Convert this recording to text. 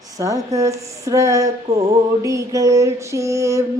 സഹസ്രകോടികൾ ചേർന്നു.